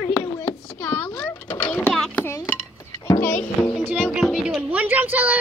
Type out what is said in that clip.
We're here with Skylar and Jackson. Okay, and today we're going to be doing one drum solo.